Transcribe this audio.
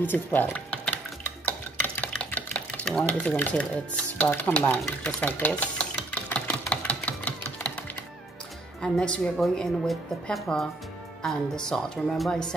Beat it well. So you want to beat it until it's well combined, just like this. And next we are going in with the pepper and the salt. Remember I said